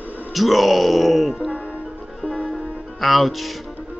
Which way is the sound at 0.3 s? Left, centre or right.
Centre.